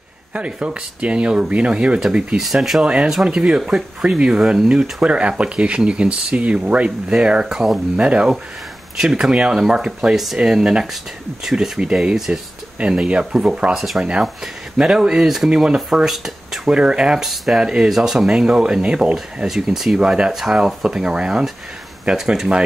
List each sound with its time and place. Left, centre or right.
0.3 s speech: centre
2.3 s speech: centre
2.8 s speech: centre
7.9 s speech: centre
14.2 s speech: centre